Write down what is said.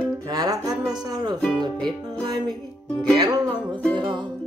Try to hide my sorrow from the people I meet and get along with it all.